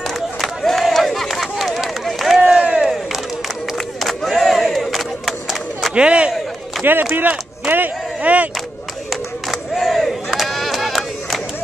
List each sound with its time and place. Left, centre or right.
0.1 s crowd: centre
2.4 s crowd: centre
2.9 s crowd: centre
5.9 s a man's voice: right
6.8 s speech: right
7.2 s a sound: right
9.1 s crowd: centre